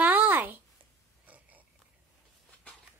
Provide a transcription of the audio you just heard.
Bye.